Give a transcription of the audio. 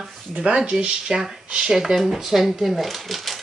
27 cm.